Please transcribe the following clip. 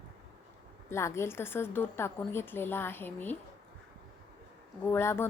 लागेल तसंच दूध टाकून घेतलेलं आहे मी. गोळा.